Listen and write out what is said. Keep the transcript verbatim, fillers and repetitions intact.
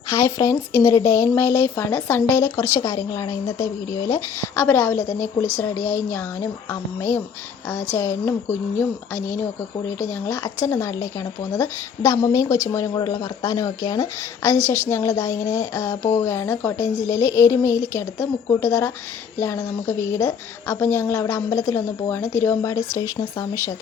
Hi friends, ഇന്നൊരു day in my ലൈഫാണ്. സൺഡേയിലെ കുറച്ച് കാര്യങ്ങളാണ് ഇന്നത്തെ വീഡിയോയിൽ. അപ്പോൾ രാവിലെ തന്നെ കുളിച്ച് റെഡിയായി ഞാനും അമ്മയും ചേട്ടനും കുഞ്ഞും അനിയനും ഒക്കെ കൂടിയിട്ട് ഞങ്ങൾ അച്ഛന്റെ നാട്ടിലേക്കാണ് പോകുന്നത്. ഇത് അമ്മമ്മയും കൊച്ചുമോനും കൂടെയുള്ള വർത്തമാനമൊക്കെയാണ്. അതിനുശേഷം ഞങ്ങളിതാ ഇങ്ങനെ പോവുകയാണ്. കോട്ടയം ജില്ലയിലെ എരുമേലിക്കടുത്ത് മുക്കൂട്ടുതറയിലാണ് നമുക്ക് വീട്. അപ്പോൾ ഞങ്ങളവിടെ അമ്പലത്തിലൊന്ന് പോവുകയാണ്, തിരുവമ്പാടി ശ്രീകൃഷ്ണസ്വാമി ക്ഷേത്രം.